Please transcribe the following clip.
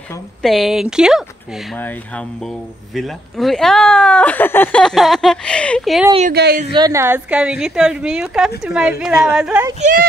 Thank you. To my humble villa. Oh, you know, you guys, when I was coming, he told me, you come to my villa. I was like, yeah.